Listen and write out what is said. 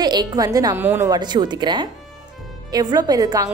Egg வந்து நான் 3 உடச்சி ஊற்றிக்கிறேன். எவ்வளோ பேர் இருக்காங்க.